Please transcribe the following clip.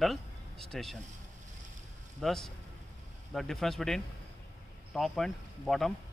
Station. Thus, the difference between top and bottom.